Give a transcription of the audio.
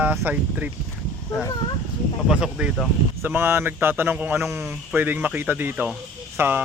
Side trip. Ayan. Papasok dito. Sa mga nagtatanong kung anong pwedeng makita dito sa